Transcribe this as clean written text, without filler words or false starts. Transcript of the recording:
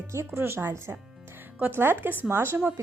Такі кружальця. Котлетки смажимо.